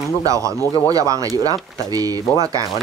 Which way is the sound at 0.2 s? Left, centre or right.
Right.